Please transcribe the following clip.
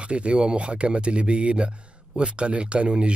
تحقيق ومحاكمة الليبيين وفقا للقانون.